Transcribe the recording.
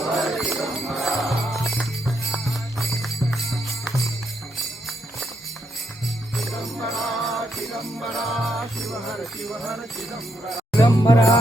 Chidambara.